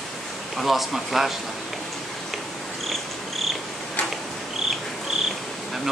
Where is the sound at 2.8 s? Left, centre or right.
Centre.